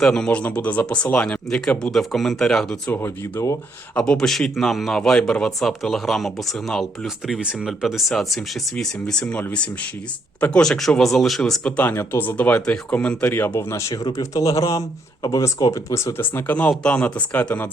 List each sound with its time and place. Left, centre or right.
0.0 s speech: centre
2.9 s speech: left
3.9 s speech: centre
10.6 s speech: centre
11.6 s speech: left
13.3 s speech: left
13.9 s speech: left
16.6 s speech: centre